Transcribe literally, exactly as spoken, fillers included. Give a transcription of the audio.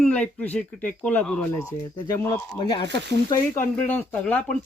Life कृषी take कोल्हापूरवाल्याचे. त्याच्यामुळं म्हणजे आता तुमचाही कॉन्फिडन्स तगडा पण.